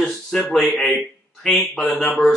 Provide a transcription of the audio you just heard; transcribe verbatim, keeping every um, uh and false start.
Just simply a paint by the numbers.